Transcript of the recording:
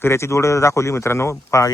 शेतकऱ्याची जोड दाखवली मित्रांनो.